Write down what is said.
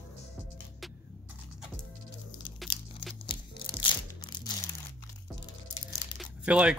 I feel like